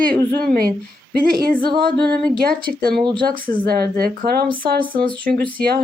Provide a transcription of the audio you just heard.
Üzülmeyin. Bir de inziva dönemi gerçekten olacak sizlerde. Karamsarsınız çünkü siyah.